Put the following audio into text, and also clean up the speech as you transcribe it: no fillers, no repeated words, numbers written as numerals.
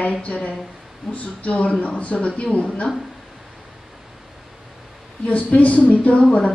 Reggere un soggiorno solo diurno. Io spesso mi trovo alla